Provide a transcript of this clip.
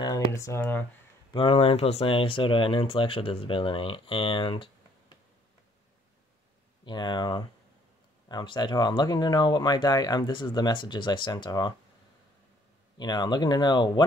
Disorder, borderline personality disorder, and intellectual disability. And, you know, I said to her, I'm looking to know what my this is the messages I sent to her. You know, I'm looking to know what